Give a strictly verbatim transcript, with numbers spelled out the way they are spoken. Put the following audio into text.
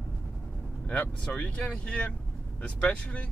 Yep, so you can hear, especially.